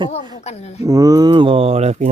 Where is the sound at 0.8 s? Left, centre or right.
Centre.